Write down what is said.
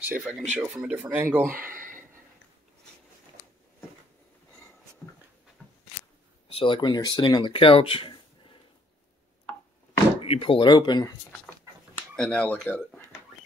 See if I can show from a different angle. So like when you're sitting on the couch, you pull it open, and now look at it.